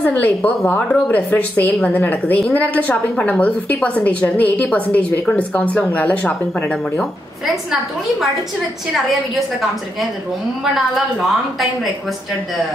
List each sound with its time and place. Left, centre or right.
0.0 s a woman's voice: left